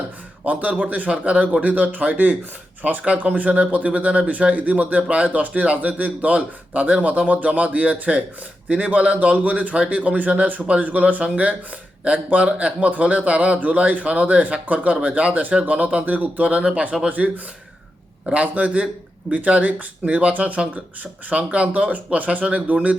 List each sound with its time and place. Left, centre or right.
0.4 s speech: right
17.1 s speech: right